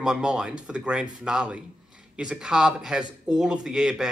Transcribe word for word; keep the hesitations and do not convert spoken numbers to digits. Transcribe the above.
My mind for the grand finale is a car that has all of the airbags.